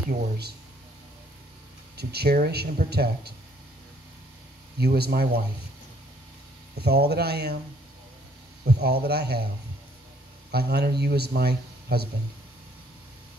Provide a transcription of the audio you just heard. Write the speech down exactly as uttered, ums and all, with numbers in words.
Yours to cherish and protect you as my wife. With all that I am, with all that I have, I honor you as my husband.